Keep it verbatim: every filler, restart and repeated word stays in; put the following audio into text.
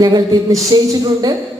ഞങ്ങൾ നിശ്ചയിച്ചിട്ടുണ്ട്.